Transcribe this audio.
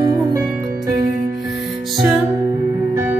وقتي. شمس.